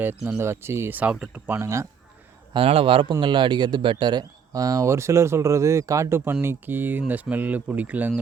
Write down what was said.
எடுத்துன்னு வந்து வச்சு சாப்பிட்டுட்டு இருப்பானுங்க. அதனால் வரப்புங்களில் அடிக்கிறது பெட்டரு. ஒரு சிலர் சொல்கிறது காட்டு பன்னிக்கு இந்த ஸ்மெல்லு பிடிக்கலங்கிற.